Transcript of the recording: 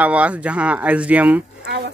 आवास जहां SDM।